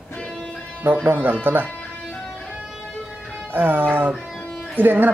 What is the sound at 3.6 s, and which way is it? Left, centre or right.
Speech, right.